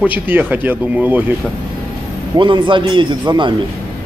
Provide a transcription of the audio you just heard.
Хочет ехать, я думаю, логика. Вон он сзади едет за нами.